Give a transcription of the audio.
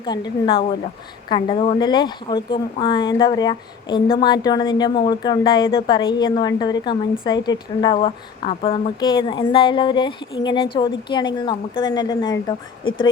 കണ്ടിട്ടുണ്ടാവുമല്ലോ. കണ്ടതുകൊണ്ടല്ലേ അവൾക്ക് എന്താ പറയുക, എന്ത് മാറ്റമാണ് നിന്റെ മോൾക്ക് ഉണ്ടായത് പറയുക എന്ന് പറഞ്ഞിട്ട് അവർ കമൻസായിട്ട് ഇട്ടിട്ടുണ്ടാവുക. അപ്പോൾ നമുക്ക് എന്തായാലും അവർ ഇങ്ങനെ ചോദിക്കുകയാണെങ്കിൽ നമുക്ക് തന്നെയല്ലേ നേട്ടം. ഇത്ര.